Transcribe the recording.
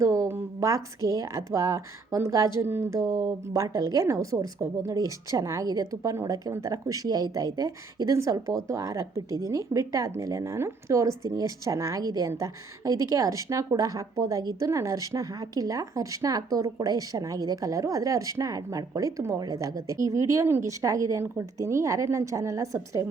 ಬಾಕ್ಸ್ಗೆ ಅಥವಾ ಒಂದು ಗಾಜಿಂದು ಬಾಟಲ್ಗೆ ನಾವು ಸೋರಿಸ್ಕೋಬೋದು. ನೋಡಿ ಎಷ್ಟು ಚೆನ್ನಾಗಿದೆ ತುಪ್ಪ, ನೋಡೋಕ್ಕೆ ಒಂಥರ ಖುಷಿ ಆಯ್ತೈತೆ. ಇದನ್ನು ಸ್ವಲ್ಪ ಹೊತ್ತು ಆರಕ್ಕೆ ಬಿಟ್ಟಿದ್ದೀನಿ. ಬಿಟ್ಟಾದಮೇಲೆ ನಾನು ತೋರಿಸ್ತೀನಿ ಎಷ್ಟು ಚೆನ್ನಾಗಿದೆ ಅಂತ. ಇದಕ್ಕೆ ಅರಿಶಿನ ಕೂಡ ಹಾಕ್ಬೋದಾಗಿತ್ತು, ನಾನು ಅರಿಶಿನ ಹಾಕಿಲ್ಲ. ಅರಿಶಿನ ಹಾಕ್ದವರು ಕೂಡ ಎಷ್ಟು ಚೆನ್ನಾಗಿದೆ ಕಲರು. ಆದರೆ ಅರಿಶಿನ ಆ್ಯಡ್ ಮಾಡ್ಕೊಳ್ಳಿ, ತುಂಬ ಒಳ್ಳೆಯದಾಗುತ್ತೆ. ಈ ವಿಡಿಯೋ ನಿಮ್ಗೆ ಇಷ್ಟ ಆಗಿದೆ ಅಂದ್ಕೊಳ್ತೀನಿ. ಯಾರ್ಯಾರು ನನ್ನ ಚಾನಲ್ನ ಸಬ್ಸ್ಕ್ರೈಬ್